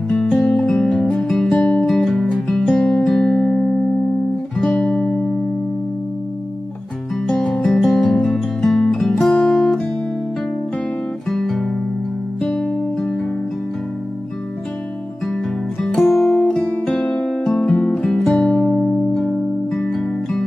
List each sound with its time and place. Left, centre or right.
0.1 s music: centre
1.5 s music: left
1.9 s music: centre
7.4 s music: centre
7.7 s music: centre
11.2 s guitar: centre
12.4 s music: centre
16.0 s music: centre
16.3 s music: centre
17.0 s music: left
17.3 s music: centre